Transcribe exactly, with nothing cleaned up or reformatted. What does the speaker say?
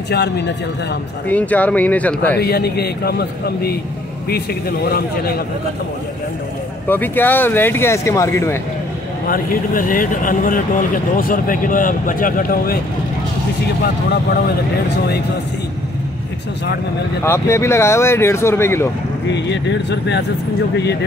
चार महीना चलता है आम सारा। तीन चार महीने चलता है। यानी कि कम से कम भी बीस एक दिन और आम चलेगा, फिर खत्म हो जाएगा, एंड हो जाएगा। तो अभी क्या रेट क्या है इसके मार्केट में? मार्केट में रेट अनवर टोल के दो सौ रुपये किलो है। अब बचा कटा हुए तो किसी के पास थोड़ा पड़ा हुआ है तो डेढ़ सौ, एक सौ अस्सी, एक सौ साठ में मिल जाता है। आपने अभी लगाया हुआ है डेढ़ सौ रुपये किलो? जी, ये डेढ़ सौ रुपये ऐसे समझो कि ये।